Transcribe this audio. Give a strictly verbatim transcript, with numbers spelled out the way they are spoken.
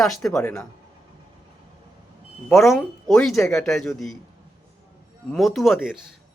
আসতে পারে না। বরং ওই জায়গাটায় যদি মতুয়াদের।